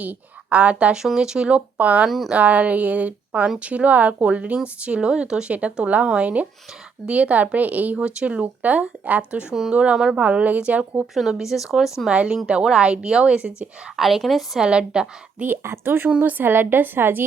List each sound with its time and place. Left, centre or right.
0.0 s speech: right
0.9 s speech: centre
1.5 s speech: right
2.0 s speech: centre
2.3 s a woman's voice: right
7.9 s speech: right
9.5 s speech: centre
11.0 s speech: centre
12.0 s speech: right
13.9 s speech: centre
14.6 s speech: centre
15.6 s a woman's voice: right
16.0 s speech: right
16.4 s a woman's voice: right